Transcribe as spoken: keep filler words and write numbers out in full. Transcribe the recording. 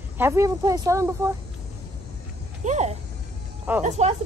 Have we ever played Southern before? Yeah. Oh. That's why I